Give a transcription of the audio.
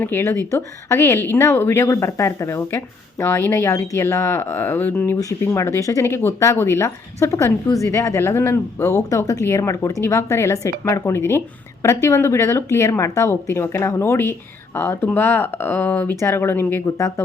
ಕೇಳೋದಿತ್ತು. ಹಾಗೆ ಎಲ್ಲಿ ಇನ್ನೂ ವಿಡಿಯೋಗಳು ಬರ್ತಾ ಇರ್ತವೆ, ಓಕೆ. ಇನ್ನು ಯಾವ ರೀತಿ ಎಲ್ಲ ನೀವು ಶಿಪ್ಪಿಂಗ್ ಮಾಡೋದು ಎಷ್ಟೋ ಜನಕ್ಕೆ ಗೊತ್ತಾಗೋದಿಲ್ಲ, ಸ್ವಲ್ಪ ಕನ್ಫ್ಯೂಸ್ ಇದೆ. ಅದೆಲ್ಲದನ್ನು ನಾನು ಹೋಗ್ತಾ ಹೋಗ್ತಾ ಕ್ಲಿಯರ್ ಮಾಡ್ಕೊಡ್ತೀನಿ. ಇವಾಗ ತಾನೇ ಎಲ್ಲ ಸೆಟ್ ಮಾಡ್ಕೊಂಡಿದ್ದೀನಿ. ಪ್ರತಿಯೊಂದು ವಿಡಿಯೋದಲ್ಲೂ ಕ್ಲಿಯರ್ ಮಾಡ್ತಾ ಹೋಗ್ತೀನಿ, ಓಕೆ. ನಾವು ನೋಡಿ, ತುಂಬ ವಿಚಾರಗಳು ನಿಮಗೆ ಗೊತ್ತಾಗ್ತಾ.